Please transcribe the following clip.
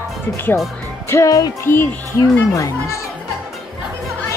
To kill 30 humans.